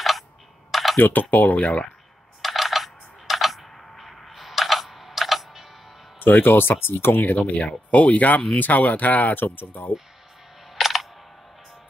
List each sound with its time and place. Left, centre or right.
0.7 s a sound: centre
0.9 s speech: left
2.4 s coin: centre
3.7 s music: centre
6.1 s speech: left
7.2 s speech: left
10.8 s music: centre